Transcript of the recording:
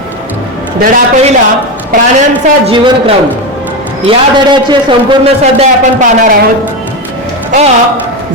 धडा पहिला, प्राण्यांचा जीवनक्रम. या धड्याचे संपूर्ण स्वाध्याय आपण पाहणार आहोत. अ.